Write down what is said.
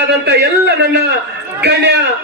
ಆದಂತ ಎಲ್ಲ ನನ್ನ ಗಣ್ಯ.